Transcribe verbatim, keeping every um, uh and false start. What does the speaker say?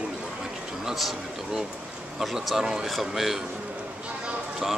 ვარ მე თვითონაც, იმიტომ რომ მართლა წარმო ეხა მე ძალიან.